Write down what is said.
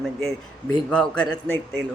म्हणजे भेदभाव करत नाहीत ते लोक.